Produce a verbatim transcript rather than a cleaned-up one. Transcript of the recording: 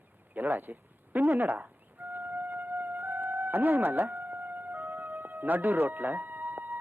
என்னடா ஆச்சு? பின்ன என்னடா, அநியாயமா இல்ல? நடு ரோட்ல.